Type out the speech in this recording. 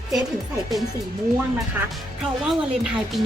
เจ๊ถึงใส่เป็นสีม่วงนะคะ เพราะว่าวาเลนไทน์ปี